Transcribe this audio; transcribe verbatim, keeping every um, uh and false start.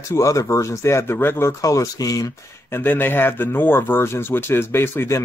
Two other versions. They have the regular color scheme, and then they have the Noir versions, which is basically them.